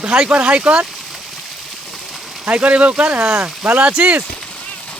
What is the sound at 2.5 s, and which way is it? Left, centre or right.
Speech, right.